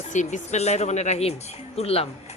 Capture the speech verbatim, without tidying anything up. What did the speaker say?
সিম, বিসমিল্লাহির রহমানির রাহিম, তুললাম।